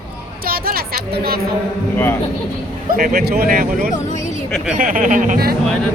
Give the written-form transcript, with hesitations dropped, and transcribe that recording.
จอโทรศัพท์ตัวนอเขา ว่า ให้เพื่อนโชว์แน่คนนู้น ตัวน้อยอีหลีพี่แก สวยนะ